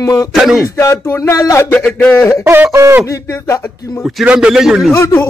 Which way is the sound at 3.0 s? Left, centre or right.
Left.